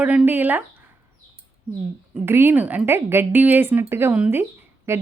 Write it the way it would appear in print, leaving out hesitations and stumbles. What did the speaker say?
చూడండి, ఇలా గ్రీన్ అంటే గడ్డి వేసినట్టుగా ఉంది. గడ్డి.